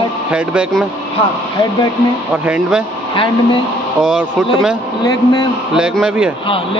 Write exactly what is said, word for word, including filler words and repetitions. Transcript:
Head back में? हाँ, head back में। और हैंड में? हैंड में। और फुट में? लेग में। लेग में भी है? हाँ।